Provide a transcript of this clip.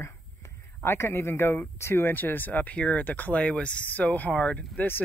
I couldn't even go 2 inches up here. The clay was so hard.